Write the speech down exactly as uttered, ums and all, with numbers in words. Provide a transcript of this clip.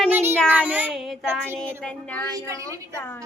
നിന്നാനേ താനേ തന്നാനോ.